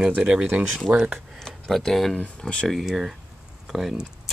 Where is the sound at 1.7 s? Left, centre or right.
Centre.